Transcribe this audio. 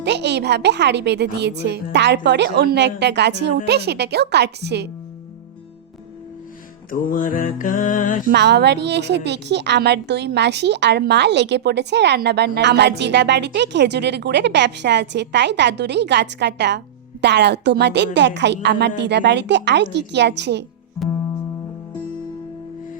এইভাবে হাঁড়ি বেঁধে দিয়েছে। তারপরে অন্য একটা গাছে উঠে সেটাকেও কাটছে। তোমার আকাশ। মামা বাড়ি এসে দেখি আমার দুই মাসি আর মা লেগে পড়েছে রান্না বান্নার। আমার দিদা বাড়িতে খেজুরের গুড়ের ব্যবসা আছে, তাই দাদুর এই গাছ কাটা। দাঁড়াও, তোমাদের দেখাই আমার দিদা বাড়িতে আর কি কি আছে।